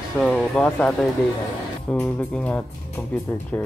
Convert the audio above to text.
So, baka Saturday na lang. So, looking at computer chair.